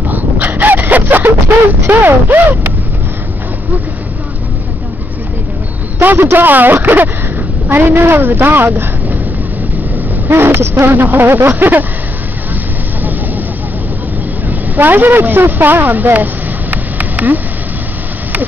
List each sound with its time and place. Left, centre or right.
0.1 s dog: right
1.9 s speech: right
5.9 s a sound: right
6.3 s a woman's voice: right
10.3 s speech: right
14.8 s speech: right
16.7 s a sound: right